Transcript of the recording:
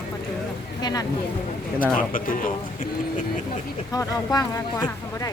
แค่นั้น แค่นั้นนะครับ ถอดประตูออก ถอดออกกว้างกว่าบ่ได้